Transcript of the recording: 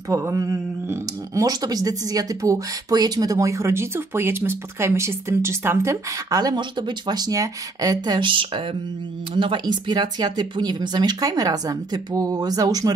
Może to być decyzja typu pojedźmy do moich rodziców, pojedźmy, spotkajmy się z tym czy z tamtym, ale może to być właśnie też nowa inspiracja typu, nie wiem, zamieszkajmy razem, typu załóżmy